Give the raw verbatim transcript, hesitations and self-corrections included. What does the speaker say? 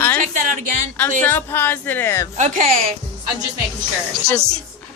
You check that out again, please? I'm so positive. Okay, I'm just making sure. Just.